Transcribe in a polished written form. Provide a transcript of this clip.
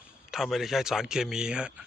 ถ้าไม่ได้ใช้สารเคมีฮะ